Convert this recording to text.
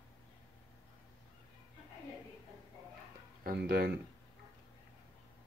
And then.